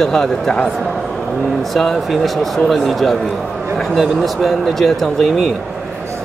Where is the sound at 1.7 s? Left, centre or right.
Centre.